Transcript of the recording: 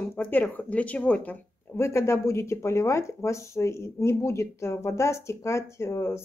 Во-первых, для чего это? Вы когда будете поливать, у вас не будет вода стекать.